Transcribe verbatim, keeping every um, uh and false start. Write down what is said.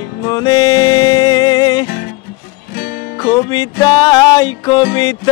মনে, কবিতায় কবিতা।